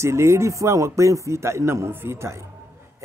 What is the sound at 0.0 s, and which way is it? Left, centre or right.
A man's voice, right.